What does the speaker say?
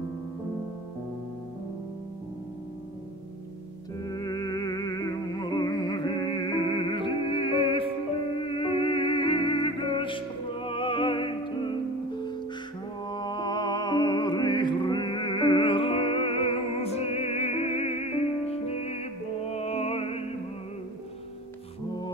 Dämmern will die Flügel spreiten, schaurig rühren sich die Bäume.